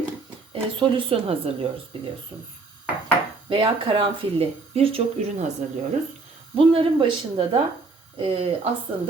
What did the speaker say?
Solüsyon hazırlıyoruz biliyorsunuz. Veya karanfilli birçok ürün hazırlıyoruz. Bunların başında da aslında